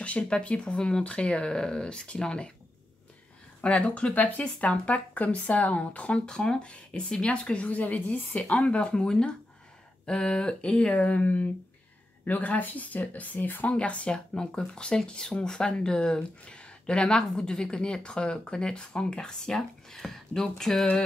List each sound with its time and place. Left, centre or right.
0.0 s speech: left
1.5 s speech: centre
3.6 s speech: left
6.3 s speech: centre
6.6 s speech: left
8.5 s speech: left
11.0 s speech: left
13.7 s speech: left
14.3 s speech: centre